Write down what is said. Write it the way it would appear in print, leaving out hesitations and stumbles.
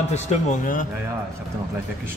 Stimmung, ne? Ja, ich habe dann auch gleich weggestellt.